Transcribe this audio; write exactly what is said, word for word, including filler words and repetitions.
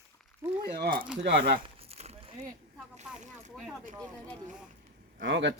อุ้ยอ้อสุดยอดว่ะ เท่ากับป้าเนี่ยเพราะว่าเราไปกินเลยได้ดี เอากระ